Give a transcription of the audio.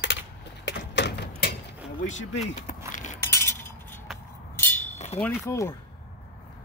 Now we should be 24.